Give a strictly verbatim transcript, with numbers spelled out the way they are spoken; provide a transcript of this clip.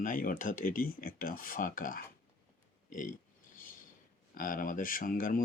নাই, অর্থাৎ এটি একটা ফাঁকা। এই আর আমাদের সংজ্ঞার মধ্যে।